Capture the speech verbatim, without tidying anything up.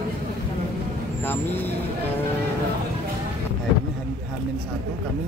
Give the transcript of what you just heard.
Kami eh, hari ini H min satu kami.